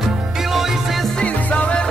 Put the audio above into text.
Y lo hice sin saber.